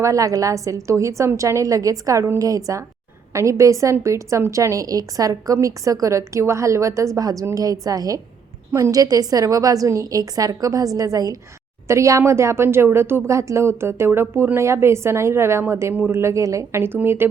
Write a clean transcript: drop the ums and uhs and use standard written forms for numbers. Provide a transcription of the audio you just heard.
लागला असेल तोही चमच्याने लगेच काढून घ्यायचा आणि बेसन पीठ चमच्याने एकसारखं मिक्स करत किंवा हलवतच भाजून घ्यायचं आहे, म्हणजे ते सर्व बाजूनी एकसारखं भाजलं जाईल. तर यामध्ये आपण जेवढं तूप घातलं होतं तेवढं पूर्ण या बेसन आणि रव्यामध्ये मुरलं गेलं आहे आणि तुम्ही इथे.